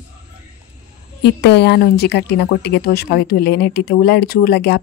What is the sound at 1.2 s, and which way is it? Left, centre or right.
Speech, left.